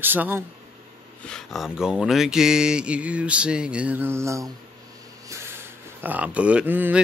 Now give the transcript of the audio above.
Song. I'm gonna get you singing along. I'm putting